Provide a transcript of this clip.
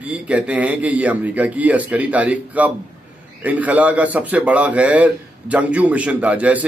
कहते हैं कि ये अमेरिका की अस्करी तारीख का इनखला का सबसे बड़ा गैर जंगजू मिशन था। जैसे।